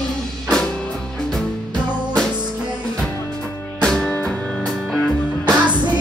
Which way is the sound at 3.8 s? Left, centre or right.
Centre.